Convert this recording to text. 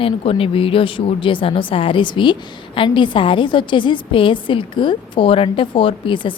నేను కొన్ని videos shoot చేశాను శారీస్వి. అండ్ ఈ శారీస్ వచ్చేసి స్పేస్ సిల్క్ 4 అంటే 4 పీసెస్.